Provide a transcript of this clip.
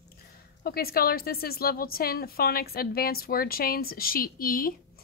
Okay, scholars, this is level 10 Phonics Advanced Word Chains, sheet E.